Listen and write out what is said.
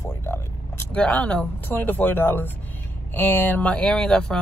$40. Girl, I don't know, $20 to $40. And my earrings are from